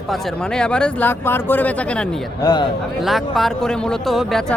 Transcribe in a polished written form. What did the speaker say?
পাঁচের মানে এভারেজ লাখ পার করে বেচা কেনার নিয়ে। হ্যাঁ। লাখ পার করে মূলত বেচা।